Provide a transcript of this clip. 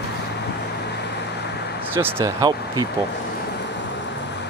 It's just to help people.